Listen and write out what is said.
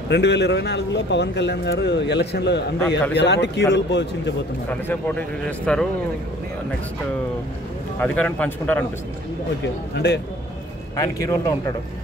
2024లో పవన్ కళ్యాణ్ గారు ఎలక్షన్లో అంటే ఎలాంటి కీ రోల్ పోషించబోతున్నారు? కలిసే పోటీ చేస్తారు, నెక్స్ట్ అధికారాన్ని పంచుకుంటారు అనిపిస్తుంది. ఓకే, అంటే ఆయన కీ రోల్లో ఉంటాడు.